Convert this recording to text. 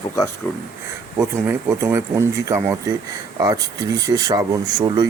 প্রকাশ করি। প্রথমে পঞ্জিকা মতে আজ 30শে শ্রাবণ 16ই।